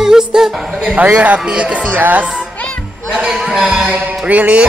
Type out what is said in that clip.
Who's that? Are you happy to see us? Really?